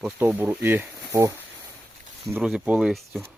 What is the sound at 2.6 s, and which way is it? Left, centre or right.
Speech, centre.